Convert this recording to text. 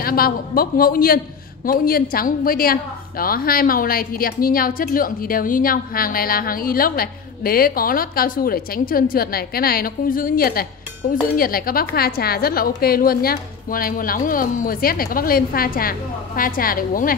Bao bốc ngẫu nhiên trắng với đen. Đó, hai màu này thì đẹp như nhau, chất lượng thì đều như nhau. Hàng này là hàng inox này, đế có lót cao su để tránh trơn trượt này. Cái này nó cũng giữ nhiệt này, cũng giữ nhiệt này, các bác pha trà rất là ok luôn nhá. Mùa này mùa nóng, mùa rét này các bác lên pha trà để uống này.